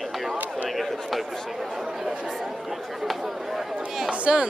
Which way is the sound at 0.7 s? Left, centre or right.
Centre.